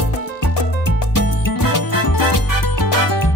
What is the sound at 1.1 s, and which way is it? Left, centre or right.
Music, left.